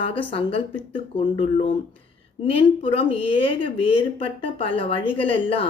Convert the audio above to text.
சங்கல்பித்து கொண்டுள்ளோம். நின் புறம் ஏக வேறுபட்ட பல வழிகளெல்லாம்.